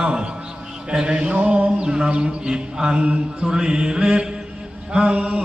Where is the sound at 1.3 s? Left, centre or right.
Right.